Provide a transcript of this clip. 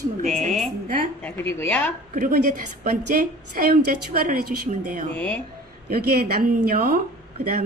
감사하겠습니다. 자, 그리고요. 그리고 이제 다섯 번째 사용자 추가를 해주시면 돼요. 네. 여기에 남녀, 그 다음에.